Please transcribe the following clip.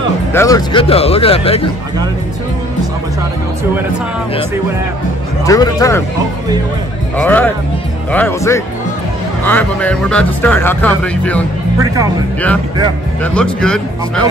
That looks good though. Look at that bacon. I got it in twos. I'm gonna try to go two at a time. We'll see what happens. Two at a time. Hopefully it wins. All right. All right, we'll see. All right, my man, we're about to start. How confident you feeling? Pretty confident. Yeah? Yeah. That looks good. Smells